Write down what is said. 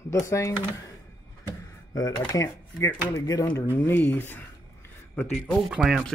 the thing, but I can't really get underneath. But the old clamps,